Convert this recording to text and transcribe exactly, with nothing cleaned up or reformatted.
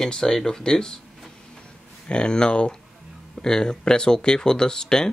Inside of this, and now uh, press OK for the stand.